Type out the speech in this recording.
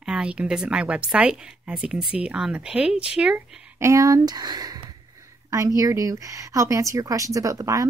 You can visit my website, as you can see on the page here, and I'm here to help answer your questions about the